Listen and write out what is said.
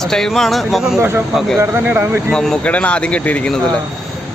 ടൈമാണ്. സന്തോഷം, മമ്മൂക്കയുടെ തന്നെ ഇടാൻ പറ്റി. മമ്മൂക്കയുടെ ആദ്യം കെട്ടിയിരിക്കുന്നത് അല്ലേ?